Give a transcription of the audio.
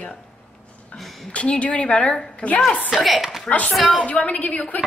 Can you do any better? Yes. Okay. I'll show you. Do you want me to give you a quick